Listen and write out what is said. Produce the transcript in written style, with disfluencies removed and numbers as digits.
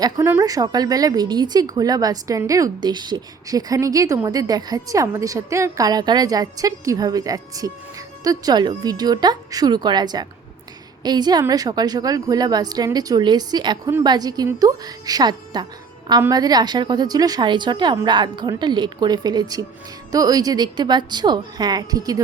এখন আমরা সকালবেলা বেরিয়েছি ঘোলা বাস স্ট্যান্ডের উদ্দেশ্যে। সেখানে গিয়ে তোমাদের দেখাচ্ছি আমাদের সাথে আর কারা কারা যাচ্ছে আর কীভাবে যাচ্ছি। তো চলো ভিডিওটা শুরু করা যাক। এই যে আমরা সকাল সকাল ঘোলা বাস স্ট্যান্ডে চলে এসেছি। এখন বাজে কিন্তু 7টা। আমাদের আসার কথা ছিল 6:30, আমরা আধ ঘন্টা লেট করে ফেলেছি। তো ওই যে দেখতে পাচ্ছ, হ্যাঁ ঠিকই।